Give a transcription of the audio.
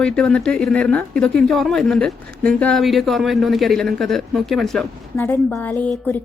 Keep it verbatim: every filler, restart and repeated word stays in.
പോയിട്ട് വന്നിട്ട് ഇരുന്നിരുന്ന ഇതൊക്കെ എനിക്ക് ഓർമ്മ വരുന്നുണ്ട്. നിങ്ങൾക്ക് ആ വീഡിയോ ഒക്കെ ഓർമ്മ വരുന്നുണ്ടോ എന്ന് എനിക്കറിയില്ല. നിങ്ങൾക്കത് നോക്കിയാൽ മനസ്സിലാവും. നടൻ ബാലയെ.